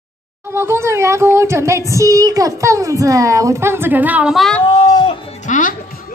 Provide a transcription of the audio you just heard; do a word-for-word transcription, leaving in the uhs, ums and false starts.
我们工作人员给我准备七个凳子，我凳子准备好了吗？啊？